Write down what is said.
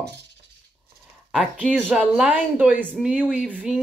Aqui já lá em 2020.